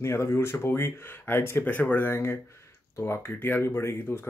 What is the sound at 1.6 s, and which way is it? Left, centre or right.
Speech, left.